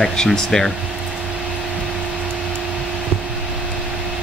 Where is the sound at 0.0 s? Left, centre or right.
Centre.